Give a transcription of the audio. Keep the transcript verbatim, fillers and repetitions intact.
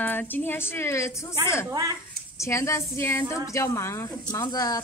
嗯，今天是初四，前段时间都比较忙，忙着。